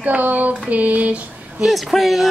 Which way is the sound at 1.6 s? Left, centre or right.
Centre.